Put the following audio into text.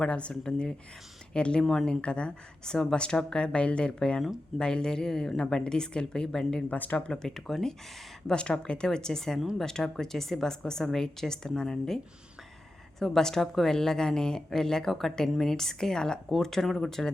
పడాల్సి ఉంటుంది. Early morning కదా. So bus స్టాప్కి బయలుదేరిపోయాను. బయలుదేరి నా బండి తీసుకెళ్ళిపోయి బండిని బస్ స్టాప్లో పెట్టుకొని బస్ స్టాప్కి అయితే వచ్చేసాను. బస్ స్టాప్కి వచ్చేసి బస్ కోసం వెయిట్ చేస్తున్నానండి. సో బస్ స్టాప్కి వెళ్ళాక ఒక 10 మినిట్స్కి అలా కూర్చొని కూడా కూర్చోలేదు.